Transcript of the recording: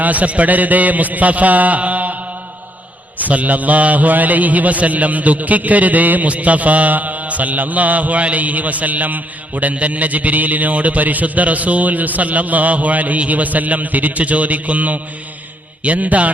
പ്രയാസപ്പെടരുതേ മുസ്തഫ സല്ലല്ലാഹു അലൈഹി വസല്ലം, ദുഃഖിക്കരുതേ മുസ്തഫ സല്ലല്ലാഹു അലൈഹി വസല്ലം. ഉടൻ തന്നെ ജിബ്രീലിനോട് പരിശുദ്ധ റസൂൽ സല്ലല്ലാഹു അലൈഹി വസല്ലം തിരിച്ചു ചോദിക്കുന്നു, എന്താണ്?